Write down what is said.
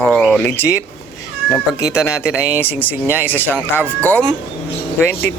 Oh, legit. Nung pagkita natin ay singsing niya, isa siyang Cavcom 22.